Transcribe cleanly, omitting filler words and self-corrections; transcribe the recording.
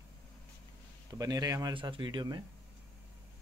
तो बने रहे हमारे साथ वीडियो में।